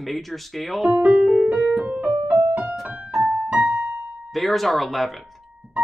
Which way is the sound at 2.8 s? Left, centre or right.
Right.